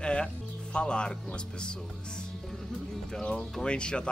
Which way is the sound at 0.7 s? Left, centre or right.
Centre.